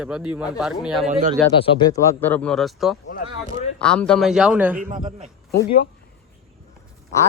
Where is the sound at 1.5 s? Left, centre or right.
Centre.